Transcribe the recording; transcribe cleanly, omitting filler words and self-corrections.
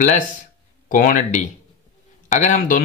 Plus कोण D. अगर हम दोनों